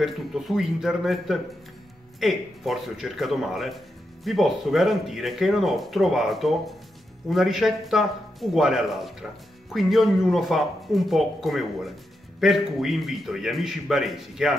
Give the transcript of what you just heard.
Dappertutto su internet e forse ho cercato male, vi posso garantire che non ho trovato una ricetta uguale all'altra, quindi ognuno fa un po' come vuole. Per cui invito gli amici baresi che hanno